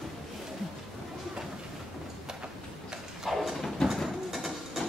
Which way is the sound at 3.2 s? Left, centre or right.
Centre.